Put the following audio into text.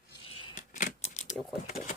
요것도.